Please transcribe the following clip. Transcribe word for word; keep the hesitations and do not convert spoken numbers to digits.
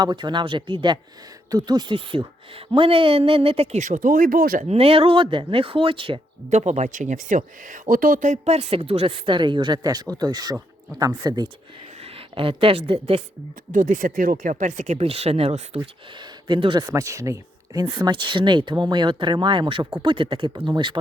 Мабуть, вона вже піде туту-сюсю. Ми не, не, не такі, що ой Боже, не роде, не хоче. До побачення, все. Ото той персик дуже старий уже теж, отой що, отам сидить. Е, теж де- десь до десяти років, а персики більше не ростуть. Він дуже смачний. Він смачний, тому ми його тримаємо, щоб купити такий, ну ми ж.